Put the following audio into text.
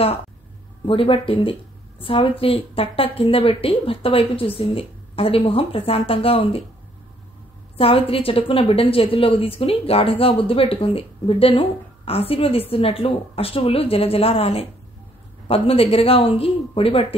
ఒడిబట్టింది. సావిత్రి తట్ట కింద పెట్టి భర్త వైపు చూసింది. అతడి మొహం ప్రశాంతంగా ఉంది. సావిత్రి చటుక్కున బిడ్డను చేతుల్లోకి తీసుకుని గాఢంగా ముద్దు పెట్టుకుంది. బిడ్డను ఆశీర్వదిస్తున్నట్లు అశ్రువులు జలజలా రాలే. పద్మ దగ్గరగా వంగి పొడిపట్టింది.